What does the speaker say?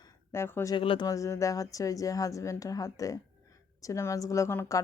দেখো সেগুলো তোমাদের দেখাচ্ছে, ওই যে হাজব্যান্ডের হাতে চুনো মাছগুলো এখন।